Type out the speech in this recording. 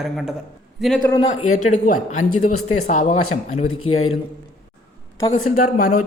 കണ്ടത്. ഇതിനെ തുടർന്ന് ഏറ്റെടുക്കുവാൻ 5 ദിവസത്തെ സാവകാശം അനുവദിക്കുകയായിരുന്നു. തഹസിൽദാർ മനോജ്.